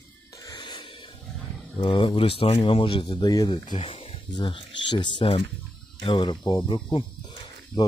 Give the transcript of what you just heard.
U restoranima možete da jedete za 6-7 eura po obroku.